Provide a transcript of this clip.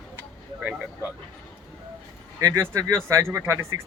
Pant কাট palazzo. এই ড্রেসটার viewers size হবে 36।